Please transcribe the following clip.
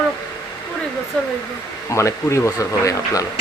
20 বছর হইব। মানে 20 বছর হবে আপনার।